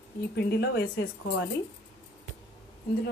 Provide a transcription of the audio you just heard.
ఈ పిండిలో వేసేసుకోవాలి. ఇందులో.